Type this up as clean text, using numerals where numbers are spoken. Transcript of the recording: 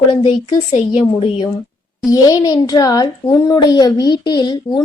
குழந்தைக்கு செய்ய முடியும். ஏனென்றால் உன்னுடைய வீட்டில்.